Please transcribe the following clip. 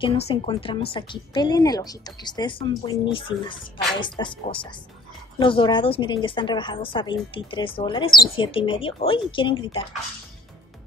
¿Qué nos encontramos aquí? Pelen el ojito, que ustedes son buenísimas para estas cosas. Los dorados, miren, ya están rebajados a $23 en 7.5. Hoy quieren gritar.